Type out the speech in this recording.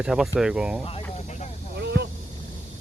잡았어요, 이거.